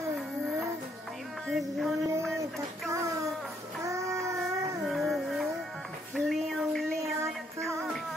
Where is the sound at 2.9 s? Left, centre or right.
Right.